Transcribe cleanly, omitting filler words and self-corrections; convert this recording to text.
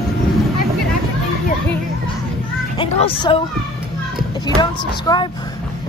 I forget everything here. And also, if you don't subscribe,